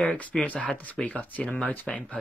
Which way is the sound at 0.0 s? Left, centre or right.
Centre.